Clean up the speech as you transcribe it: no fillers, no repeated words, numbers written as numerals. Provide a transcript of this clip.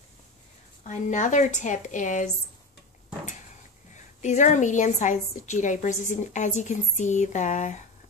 Another tip is these are medium-sized gDiapers. As you can see, the